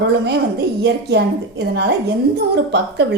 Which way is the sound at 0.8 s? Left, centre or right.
Right.